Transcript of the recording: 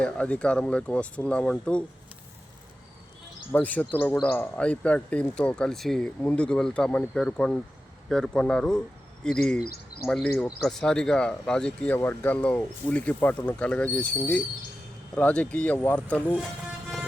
అధికారంలోకి వస్తున్నామంటూ భవిష్యత్తులో కూడా ఐప్యాక్ టీంతో కలిసి ముందుకు వెళ్తామని పేర్కొన్నారు. ఇది మళ్ళీ ఒక్కసారిగా రాజకీయ వర్గాల్లో ఉలికిపాటును కలగజేసింది. రాజకీయ వార్తలు.